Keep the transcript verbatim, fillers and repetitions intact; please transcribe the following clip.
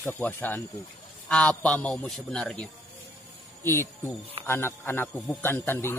Kekuasaanku. Apa maumu sebenarnya? Itu anak-anakku bukan tandingan.